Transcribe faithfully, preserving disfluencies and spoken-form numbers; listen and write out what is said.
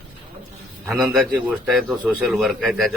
आनंदाची गोष्ट आहे. तो सोशल वर्क आहे त्याच्या.